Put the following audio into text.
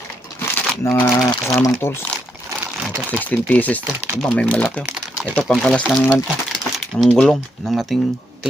Na kasamang tools. Ito, 16 pieces to. Aba, may malaki oh. Ito, pangkalas ng ano, ng gulong ng ating.